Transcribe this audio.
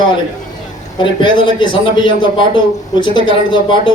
మరి పేదలకి సన్న బియ్యంతో పాటు ఉచిత కరెంటుతో పాటు.